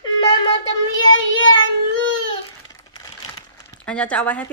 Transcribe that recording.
มามาทำเยอะๆนี่ อัญญาจะเอาไว้ให้พี่